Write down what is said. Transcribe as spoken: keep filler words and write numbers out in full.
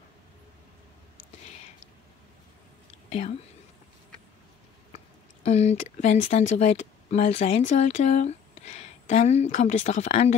Ja. Und wenn es dann soweit mal sein sollte, dann kommt es darauf an,